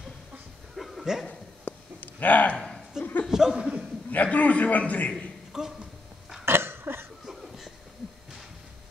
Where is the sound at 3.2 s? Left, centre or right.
Centre.